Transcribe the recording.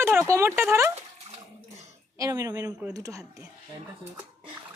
ধরো, কোমরটা ধরো, এরম এরম এরম করে দুটো হাত দিয়ে।